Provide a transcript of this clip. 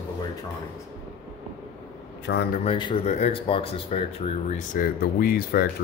Electronics. Trying to make sure the Xbox is factory reset, the Wii's factory.